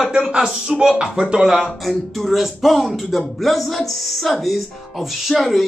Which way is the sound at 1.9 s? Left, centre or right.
Centre.